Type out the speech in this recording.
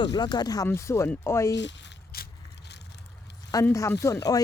กแล้วก็ทำสวนอ้อย อันทำสวนอ้อย